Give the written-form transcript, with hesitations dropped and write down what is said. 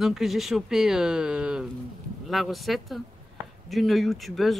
Donc j'ai chopé la recette d'une youtubeuse.